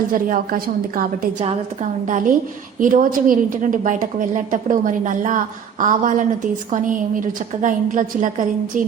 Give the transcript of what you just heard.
జరిగే అవకాశం ఉంది కాబట్టి జాగ్రత్తగా ఉండాలి. ఈరోజు మీరు ఇంటి నుండి బయటకు వెళ్ళేటప్పుడు మరి నల్ల ఆవాలను తీసుకొని మీరు చక్కగా ఇంట్లో చిలకరించి.